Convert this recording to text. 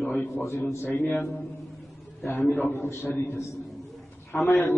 آقای فاضل حسینی هم در همین رابطه شریک هستند. همه از.